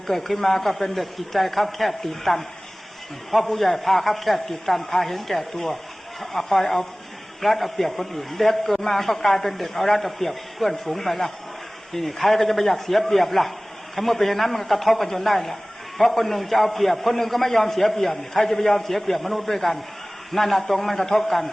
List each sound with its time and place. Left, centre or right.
0.1 s a man's voice: centre